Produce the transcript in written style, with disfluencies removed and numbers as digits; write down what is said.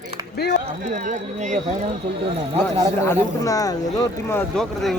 B. அது விட்டுண்ணா ஏதோ ஒரு டீம் ஜோக்கர்.